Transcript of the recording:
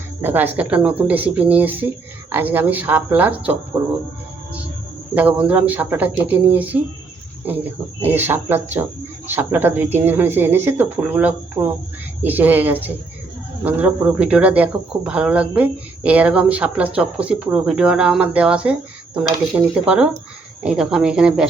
দেখো আজকে একটা নতুন রেসিপি নিয়ে এসেছি। আজকে আমি শাপলার চপ করব। দেখো বন্ধুরা, আমি শাপলাটা কেটে নিয়েছি। এই দেখো, এই যে শাপলার চপ। শাপলাটা 2-3 দিন হয়েছে এনেছে, তো ফুলগুলো পুরো ইসে হয়ে গেছে। বন্ধুরা পুরো ভিডিওটা দেখো, খুব ভালো লাগবে। এর আগে আমি শাপলার চপ করছি, পুরো ভিডিওটা আমার দেওয়া আছে, তোমরা দেখে নিতে পারো। এই দেখো আমি এখানে।